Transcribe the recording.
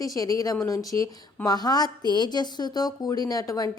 శరీరము నుంచి మహా తేజస్సుతో కూడినటువంటి.